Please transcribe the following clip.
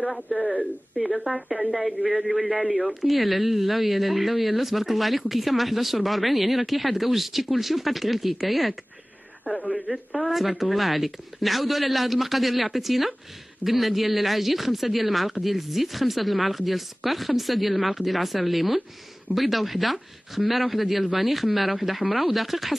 واحد السيدة صاحبتي عندها عيد ميلاد لولدها اليوم. يا لالا ويا لالا ويا لالا، تبارك الله عليك. وكيكه مع 11:44، يعني راكي حادقه وجدتي كلشي وبقات لك غير الكيكه، ياك؟ وجدتها. تبارك الله عليك. نعاودوا لالا هاد المقادير اللي عطيتينا. قلنا ديال العجين 5 ديال المعالق ديال الزيت، 5 ديال المعالق ديال السكر، 5 ديال المعالق ديال عصير الليمون، بيضة وحده، خمارة وحده ديال الفاني، خمارة وحده حمراء، ودقيق.